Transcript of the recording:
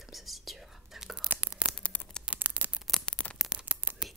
Comme ceci, tu vois, d'accord. Mais